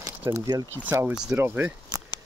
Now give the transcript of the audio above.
Ten wielki, cały zdrowy.